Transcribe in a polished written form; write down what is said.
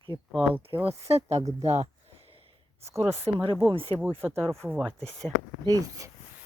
Палки, оце так да. Скоро з цим грибом всі будуть фотографуватися. Дивіться.